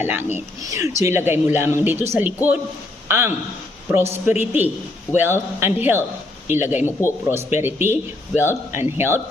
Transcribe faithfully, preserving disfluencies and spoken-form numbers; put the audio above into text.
Panalangin. So ilagay mo lamang dito sa likod ang prosperity, wealth, and health. Ilagay mo po prosperity, wealth, and health.